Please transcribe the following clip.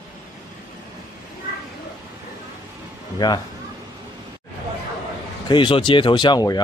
你看，可以说街头巷尾啊。